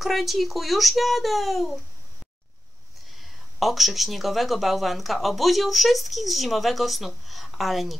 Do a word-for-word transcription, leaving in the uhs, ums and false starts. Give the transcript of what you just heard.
Kreciku, już jadę! Okrzyk śniegowego bałwanka obudził wszystkich z zimowego snu, ale nikt.